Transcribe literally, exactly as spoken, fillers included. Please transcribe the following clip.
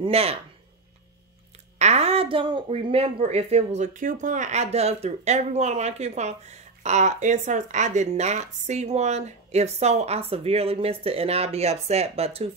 Now, I don't remember if it was a coupon. I dug through every one of my coupon uh, inserts. I did not see one. If so, I severely missed it and I'd be upset. But two.